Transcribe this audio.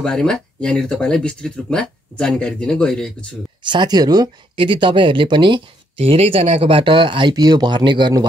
बारेमा यहाँनिर तपाईलाई विस्तृत रूपमा जानकारी दिन गइरहेको छु। साथीहरू, यदि तपाईहरूले पनि धेरैजनाकोबाट आइपिओ भर्ने गर्नु।